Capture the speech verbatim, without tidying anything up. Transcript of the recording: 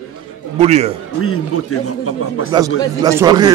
Boni. Oui, mbote, papa. La, la soirée.